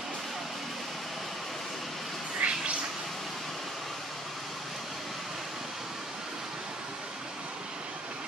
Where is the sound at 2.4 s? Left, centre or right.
Right.